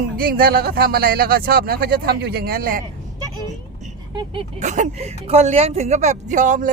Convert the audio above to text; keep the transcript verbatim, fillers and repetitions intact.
ยิ่งถ้าเราก็ทำอะไรแล้วก็ชอบนะเขาจะทำอยู่อย่างนั้นแหละ คนคนเลี้ยงถึงก็แบบยอมเลย